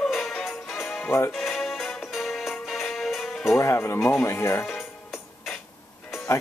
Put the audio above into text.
What? We're having a moment here. I